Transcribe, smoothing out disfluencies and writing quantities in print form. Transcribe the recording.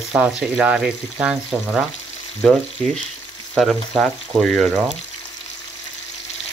Salça ilave ettikten sonra 4 diş sarımsak koyuyorum.